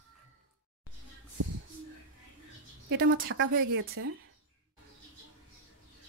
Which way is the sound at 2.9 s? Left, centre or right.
Right.